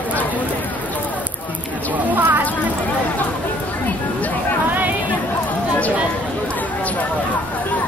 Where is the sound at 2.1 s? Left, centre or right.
Right.